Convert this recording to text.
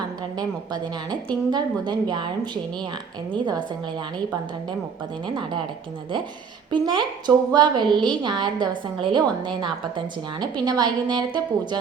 12:30-നാണ്. തിങ്കൾ, ബുധൻ, വ്യാഴം, ശനി എന്നീ ദിവസങ്ങളിലാണ് ഈ 12:30-ന് നട അടയ്ക്കുന്നത്. പിന്നെ ചൊവ്വ, വെള്ളി, ഞായർ ദിവസങ്ങളിൽ 1:45-നാണ്. പിന്നെ വൈകുന്നേരത്തെ പൂജ.